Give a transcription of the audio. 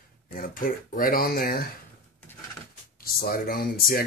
You're going to put it right on there. Slide it on and see, I